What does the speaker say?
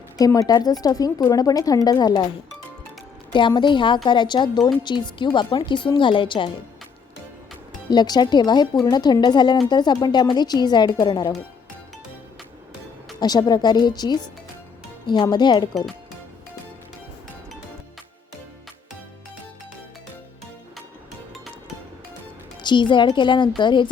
हे मटारचं स्टफिंग पूर्णपणे थंड झालं आहे. त्यामध्ये ह्या आकाराच्या 2 चीज क्यूब आपण किसून घालायचे आहेत. लक्षात ठेवा, हे पूर्ण थंड झाल्यानंतरच आपण त्यामध्ये चीज ॲड करणार आहोत. अशा प्रकारे हे चीज ह्यामध्ये ॲड करू. चीज ॲड केल्यानंतर हे